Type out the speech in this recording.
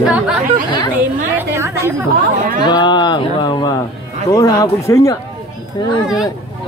Vâng, vâng, vâng. Cô nào cũng xinh ạ. Thế.